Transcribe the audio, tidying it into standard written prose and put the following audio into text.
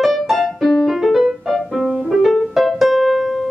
(no speech)